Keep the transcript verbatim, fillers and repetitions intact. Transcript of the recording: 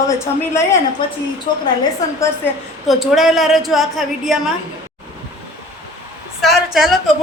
હવે જમી લઈએ ને પછી છોકરા લેસન કરશે, તો જોડાયેલા રહેજો આખા વિડીયામાં. સારું, ચાલો તો.